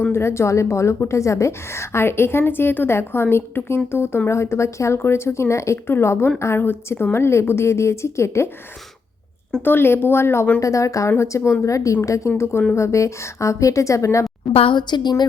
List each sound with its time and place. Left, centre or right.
0.1 s a woman's voice: left
9.6 s a woman's voice: left
10.6 s a woman's voice: left
12.4 s a woman's voice: left
14.8 s a woman's voice: left